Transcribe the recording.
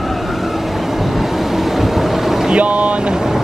Yawn.